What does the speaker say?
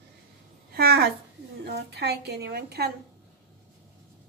哈，我开给你们看。